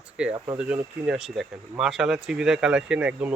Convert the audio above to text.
আজকে আপনাদের জন্য কিনে আসছি দেখেন মাশাআল্লাহ থ্রি পিসের কালেকশন একদম।